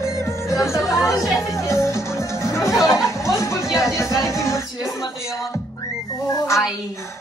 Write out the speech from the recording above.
Вот бы я в детстве такие мультики смотрела. Ай.